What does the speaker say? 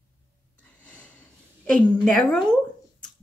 A narrow